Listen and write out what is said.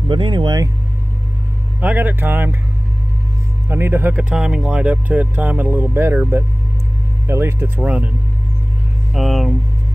But anyway, I got it timed. I need to hook a timing light up to it, time it a little better, but at least it's running.